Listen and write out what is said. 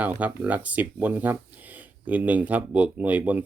ครับ หลัก 10 บนครับ คือ 1 ครับบวกหน่วยบน